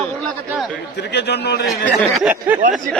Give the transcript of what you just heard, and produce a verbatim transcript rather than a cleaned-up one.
ತಿರ್ಕೆ ಜೊಂಡ್ ನೋಡ್ರಿ.